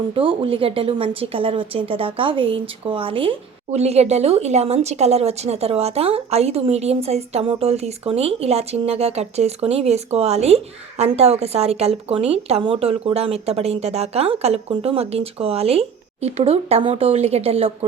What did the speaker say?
ఉల్లిగడ్డలు మంచి కలర్ వచ్చేంత దాకా వేయించుకోవాలి. ఉల్లిగడ్డలు ఇలా మంచి కలర్ వచ్చిన తర్వాత 5 మీడియం సైజ్ టమోటోలు తీసుకొని ఇలా చిన్నగా కట్ చేసుకొని వేసుకోవాలి. అంతా ఒకసారి కలుపుకొని టమోటోలు కూడా మెత్తబడేంత దాకా కలుపుకుంటూ మగ్గించుకోవాలి. ఇప్పుడు టమోటో ఉల్లిగడ్డల్లో.